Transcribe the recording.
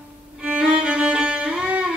(no speech)